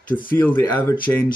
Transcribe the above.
To feel the ever-changing.